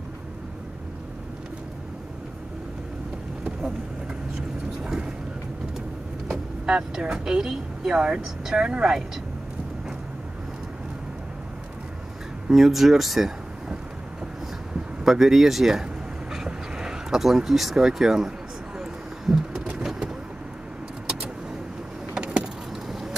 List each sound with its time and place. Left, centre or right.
4.4 s vehicle: centre
6.3 s speech: centre
12.4 s speech: centre
15.0 s speech: centre
18.8 s a sound: centre
22.1 s vehicle: centre